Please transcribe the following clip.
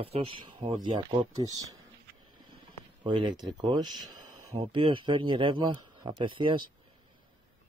Αυτός ο διακόπτης ο ηλεκτρικός, ο οποίος παίρνει ρεύμα απευθείας.